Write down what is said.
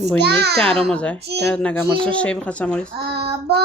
বইনে, এটা আরো মজা। এটা নাগামরিচর শেপ, কাঁচামরিচ।